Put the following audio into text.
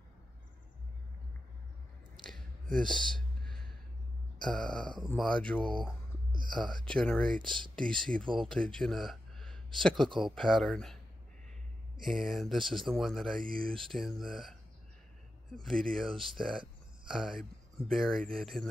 This module generates DC voltage in a cyclical pattern, and this is the one that I used in the videos that I buried it in.